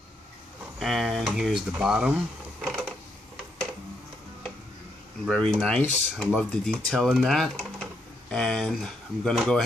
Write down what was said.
And here's the bottom. Very nice. I love the detail in that. And I'm going to go